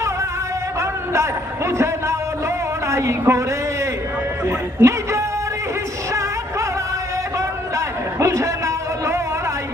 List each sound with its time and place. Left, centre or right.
0.8 s a man's voice: right
4.4 s speech: right
7.3 s a sound: right